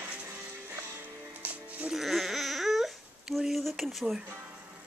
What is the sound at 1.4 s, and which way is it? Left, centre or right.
Music, right.